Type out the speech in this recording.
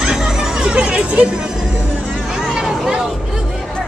Because I did.